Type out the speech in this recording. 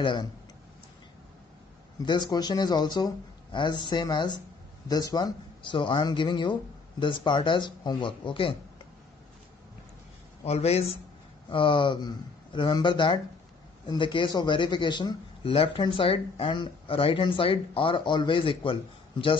11. This question is also as same as this one, so I am giving you this part as homework. Okay, always remember that in the case of verification, left hand side and right hand side are always equal. Just